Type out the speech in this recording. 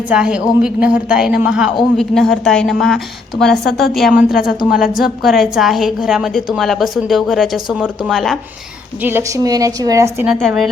आहे. ओम विघ्नहर्ताय नमः, ओम विघ्नहर्ताय नमः. तुम्हाला सतत या मंत्राचा तुम्हाला जप करायचा आहे. घरामध्ये तुम्हाला बसून देवघराच्या समोर तुम्हाला जी लक्ष्मी येण्याची वेळ असते ना, त्यावेळेला.